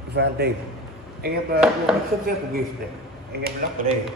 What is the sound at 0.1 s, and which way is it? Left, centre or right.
A man's voice, right.